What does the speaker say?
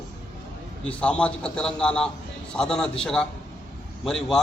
ఈ సామాజిక తెలంగాణ సాధన దిశగా మరి.